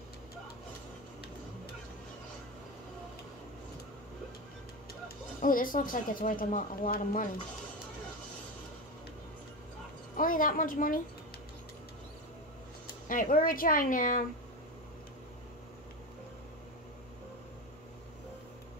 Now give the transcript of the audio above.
Oh, this looks like it's worth a lot of money. Only that much money? Alright, we're retrying now.